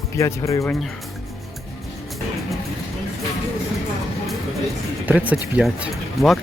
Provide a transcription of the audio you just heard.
5 гривень. 35. В